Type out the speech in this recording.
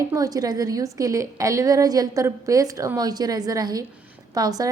Moisturiser use केले. Aloe vera gel तर best moisturiser आहे पावसाळ्यात.